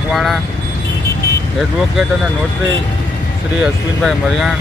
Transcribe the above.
Makwana, advocate અને notary Shri અશ્વિનભાઈ મરિયાણ.